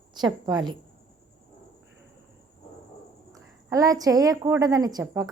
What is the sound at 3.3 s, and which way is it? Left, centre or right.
A woman's voice, centre.